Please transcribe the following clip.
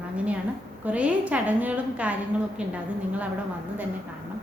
അങ്ങനെയാണ് കുറേ ചടങ്ങുകളും കാര്യങ്ങളും ഒക്കെ ഉണ്ട്. അത് നിങ്ങളവിടെ വന്ന് തന്നെ കാണണം.